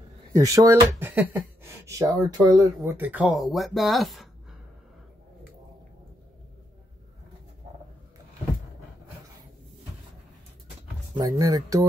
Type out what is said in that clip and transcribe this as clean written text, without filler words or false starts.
Your toilet, shower toilet, what they call a wet bath. Magnetic door.